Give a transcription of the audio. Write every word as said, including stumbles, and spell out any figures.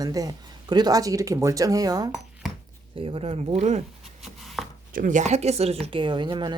그래도 아직 이렇게 멀쩡해요. 그래서 이거를 무를 좀 얇게 썰어 줄게요. 왜냐면은.